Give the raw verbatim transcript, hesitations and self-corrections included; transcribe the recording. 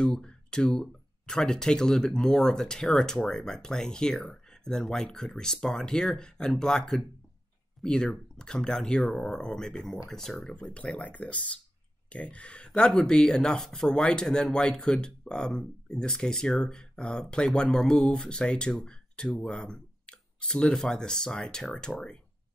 To try to take a little bit more of the territory by playing here. And then white could respond here, and black could either come down here or, or maybe more conservatively play like this. Okay, that would be enough for white, and then white could, um, in this case here, uh, play one more move, say, to, to um, solidify this side territory.